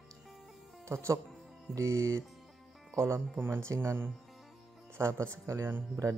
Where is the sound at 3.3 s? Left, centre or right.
Right.